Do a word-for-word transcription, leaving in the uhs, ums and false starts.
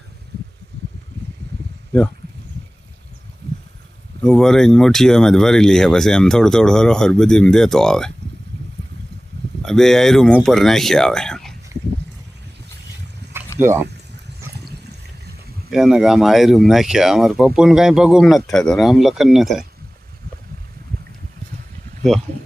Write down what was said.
જો, ઉભો રહીને મુઠ્ઠીઓ એમાં જ ભરી લી પછી એમ થોડું થોડું હરોહર બધી દેતો આવે. આ બે આયરૂમ ઉપર નાખી આવે. જો આમ એને આમ આયરૂમ નાખ્યા. અમારે પપ્પુને કાંઈ પગુમ નથી થતો, રામ લખન ન થાય. જો.